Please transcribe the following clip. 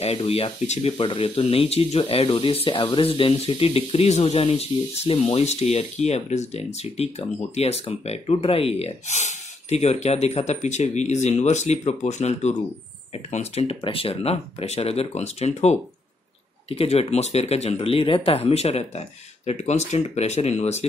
Add हुई है, आप पीछे भी पढ़ रहे हो, तो नई चीज जो ऐड हो रही है इससे average density decrease हो जानी चाहिए, इसलिए मॉइस्ट एयर की एवरेज डेंसिटी कम होती है as compare to dry air, ठीक है। और क्या देखा था पीछे, V is inversely proportional to rho at constant pressure ना, प्रेशर अगर कांस्टेंट हो, ठीक है, जो एटमॉस्फेयर का जनरली रहता है, हमेशा रहता है, तो at constant pressure inversely।